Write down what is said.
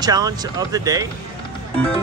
Challenge of the day.